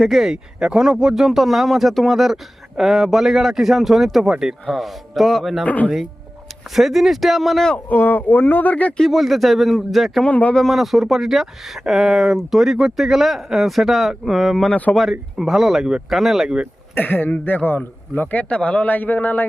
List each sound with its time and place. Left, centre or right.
0.1 s speech: centre
5.6 s speech: left
6.7 s speech: centre
7.9 s speech: left
9.0 s speech: centre
10.2 s a man's voice: left
10.7 s speech: centre
16.9 s speech: left
18.4 s a man's voice: left
18.9 s speech: left